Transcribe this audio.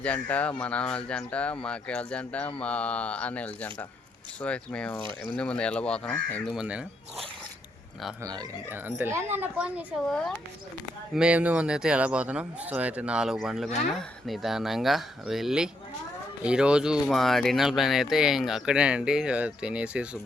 జంట, మా నాన్న వాళ్ళ జంట, మా అక్కయ్య వాళ్ళ జంట, మా అన్నయ్య వాళ్ళ జంట. సో అయితే మేము 8 మంది వెళ్ళబోతున్నాం. 8 మందేనా? 4 4 అంతేలే. మేము 8 మంది అయితే వెళ్ళబోతున్నాం. సో అయితే 4 బండ్ల పైన నిదానంగా వెళ్ళి ఈరోజు మా డిన్నర్ ప్లాన్ అయితే ఇంక అక్కడే అండి. తినేసి.